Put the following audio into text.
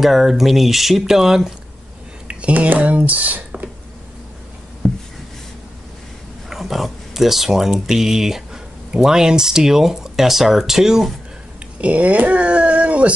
Guard Mini Sheepdog, and how about this one, the Lion Steel SR2, and let's